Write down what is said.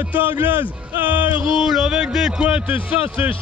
Cette anglaise, elle roule avec des couettes et ça c'est